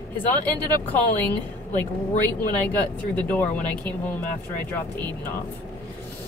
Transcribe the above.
His aunt ended up calling like right when I got through the door when I came home after I dropped Aiden off.